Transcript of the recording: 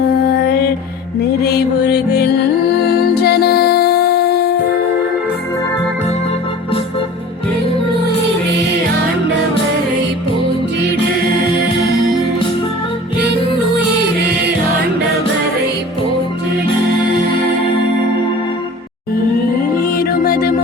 நிறைவுறுகின்றன. என்னுயிரே ஆண்டவரை போற்றிடு. என்னுயிரே ஆண்டவரை போற்றிடு. நீர் உமது.